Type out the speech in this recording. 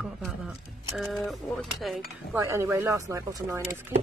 Forgot about that. What was I saying? Right, anyway, last night, bottom line is, can you